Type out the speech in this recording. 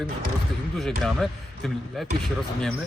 Że po prostu im dłużej gramy, tym lepiej się rozumiemy.